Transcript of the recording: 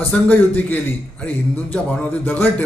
असंग युती केली आणि हिंदूंच्या भावनावरती दगड ठेवला.